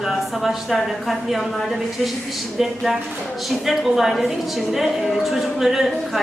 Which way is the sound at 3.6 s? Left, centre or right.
Centre.